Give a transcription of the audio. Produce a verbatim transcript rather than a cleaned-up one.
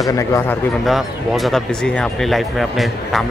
करने के बाद हर कोई बंदा बहुत ज़्यादा बिजी है अपनी लाइफ में, अपने फैमिली।